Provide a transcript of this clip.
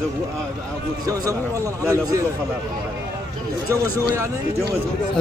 أبوه تجوز أبوه والله العظيم. لا لا، أبوه توفى الله يرحمه. تجوز هو يعني؟ تجوز.